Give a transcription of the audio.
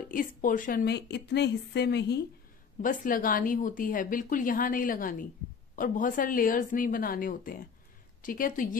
इस पोर्शन में, इतने हिस्से में ही बस लगानी होती है, बिल्कुल यहाँ नहीं लगानी और बहुत सारे लेयर्स नहीं बनाने होते हैं, ठीक है। तो ये।